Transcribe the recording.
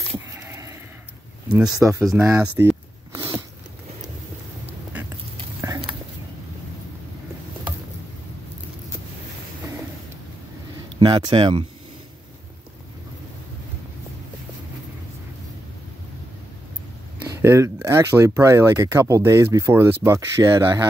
And this stuff is nasty. And that's him. It actually, probably like a couple days before this buck shed, I had